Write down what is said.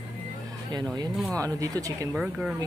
Yan o, yan yung mga ano dito, chicken burger. May